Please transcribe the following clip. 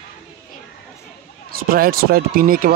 Sprite पीने के बाद।